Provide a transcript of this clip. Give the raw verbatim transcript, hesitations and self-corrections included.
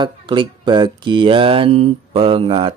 Klik bagian pengaturan.